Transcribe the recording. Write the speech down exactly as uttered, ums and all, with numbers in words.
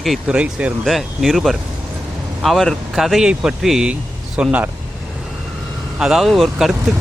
துறை சேர்ந்த நிருபர். அவர் கதையை பற்றி சொன்னார். அதாவது ஒரு கருத்து.